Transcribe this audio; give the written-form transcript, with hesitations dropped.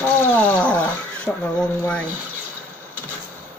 Oh, shot the wrong way.